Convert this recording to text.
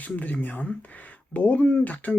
말씀드리면 모든 작전.